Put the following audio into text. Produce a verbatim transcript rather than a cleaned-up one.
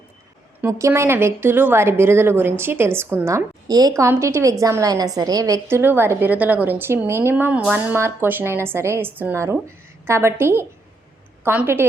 ముఖ్యమైన వ్యక్తులు, వారి బిరుదుల గురించి తెలుసుకుందాం. ఏ కాంపిటేటివ్ ఎగ్జామ్లో అయినా సరే వ్యక్తులు, వారి బిరుదుల గురించి minimum one mark question అయినా సరే ఇస్తున్నారు. కాబట్టి కాంపిటేటివ్.